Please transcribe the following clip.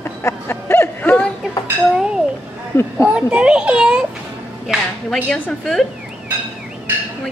I want to play. Oh, there he is. Yeah, you want to give him some food? You want to